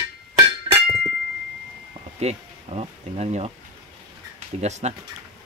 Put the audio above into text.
Okay, oh, tingnan niyo. Tigas na.